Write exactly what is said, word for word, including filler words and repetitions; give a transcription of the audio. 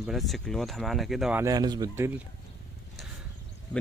البلاستيك اللي واضحة معانا كده وعليها نسبة ظل.